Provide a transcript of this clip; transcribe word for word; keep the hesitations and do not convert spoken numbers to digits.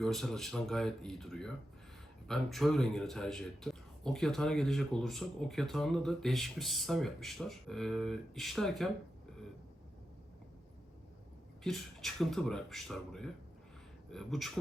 Görsel açıdan gayet iyi duruyor. Ben çöl rengini tercih ettim. Ok yatağına gelecek olursak, ok yatağında da değişik bir sistem yapmışlar. Ee, işlerken e, bir çıkıntı bırakmışlar buraya. E, bu çıkıntı